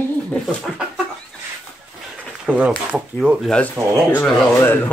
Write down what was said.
I'm gonna fuck you up, Jazz. Oh, don't start.